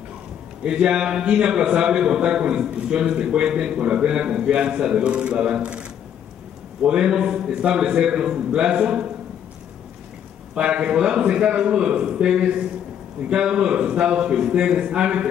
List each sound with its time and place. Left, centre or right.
0.7 s a man's voice: centre
10.5 s a man's voice: centre